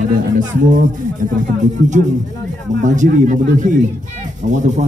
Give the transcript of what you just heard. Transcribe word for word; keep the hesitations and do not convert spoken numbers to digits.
Anda semua yang telah berkunjung, membanjiri, memenuhi waterfront.